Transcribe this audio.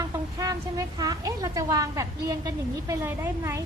ตรงข้ามใช่ไหมคะ เอ๊ะ เราจะวางแบบเรียงกันอย่างนี้ไปเลยได้ไหม